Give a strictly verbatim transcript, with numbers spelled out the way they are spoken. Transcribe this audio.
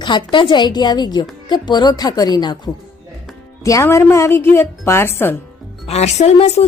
ખાતા જ આઈડિયા આવી ગયો કે પરોઠા કરી નાખું. ત્યાં વારમાં આવી ગયું એક પાર્સલ. પાર્સલમાં શું?